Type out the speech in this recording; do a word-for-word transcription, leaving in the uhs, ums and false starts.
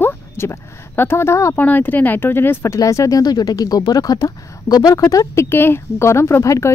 ଯିବା। ପ୍ରଥମତଃ ଆପଣ ଏଥିରେ ନାଇଟ୍ରୋଜେନସ୍ ଫର୍ଟିଲାଇଜର ଦିଅନ୍ତୁ, ଯେଉଁଟାକି ଗୋବର ଖତ। ଗୋବର ଖତ ଟିକେ ଗରମ ପ୍ରୋଭାଇଡ଼।